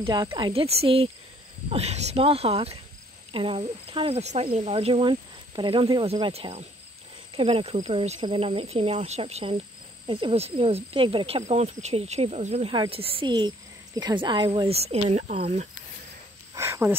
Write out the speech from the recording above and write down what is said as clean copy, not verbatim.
Duck. I did see a small hawk and a kind of a slightly larger one, but I don't think it was a red tail. Could have been a Cooper's, could have been a female sharp-shinned. It was big, but it kept going from tree to tree, but it was really hard to see because I was in one of the